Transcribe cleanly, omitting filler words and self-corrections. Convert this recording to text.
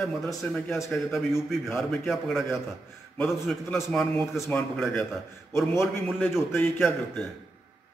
मदरसे में क्या सिखाया जाता है? अभी यूपी बिहार में क्या पकड़ा गया था, मदरसे में कितना सामान, मौत का सामान पकड़ा गया था। और मौलवी मुल्ले जो होते हैं ये क्या करते हैं?